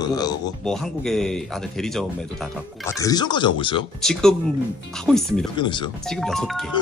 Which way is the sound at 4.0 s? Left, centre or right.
Centre.